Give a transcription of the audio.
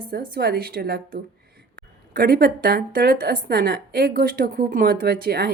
स्वादिष्ट लागतो. कढीपत्ता तळत असताना एक गोष्ट खूप महत्त्वाची आहे.